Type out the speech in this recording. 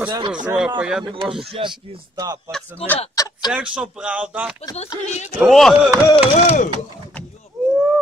Просто жопа, я не можу. Вообще пізда, пацани. Куба. Це якщо правда. Позвони Сергію. О!